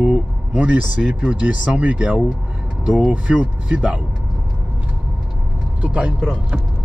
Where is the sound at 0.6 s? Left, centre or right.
Right.